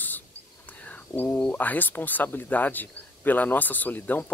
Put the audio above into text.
A responsabilidade pela nossa solidão.